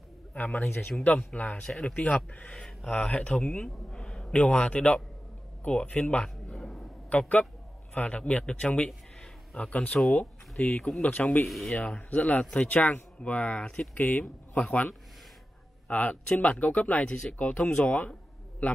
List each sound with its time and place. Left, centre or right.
0.6 s speech: left
0.9 s speech: left
3.6 s speech: centre
4.3 s speech: left
6.2 s a sound: centre
7.1 s a man's voice: left
11.4 s speech: centre
11.8 s speech: left